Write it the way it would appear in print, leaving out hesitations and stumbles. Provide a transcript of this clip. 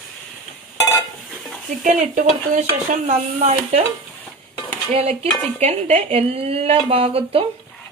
Chicken ഇട്ട് കൊടുത്തതിന് ശേഷം നന്നായിട്ട് ഇളക്കി ചിക്കന്റെ എല്ലാ ഭാഗത്തും.